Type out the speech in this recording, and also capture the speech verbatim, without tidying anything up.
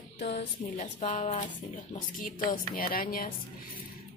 Ni las babas, ni los mosquitos, ni arañas.